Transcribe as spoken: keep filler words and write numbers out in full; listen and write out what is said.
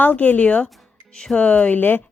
Geliyor. Şöyle.